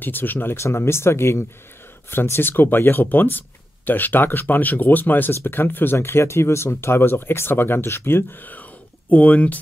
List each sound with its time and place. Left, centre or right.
0.0 s speech: left
0.6 s speech: left
5.9 s speech: left